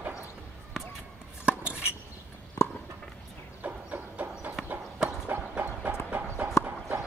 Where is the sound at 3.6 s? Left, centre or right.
Right.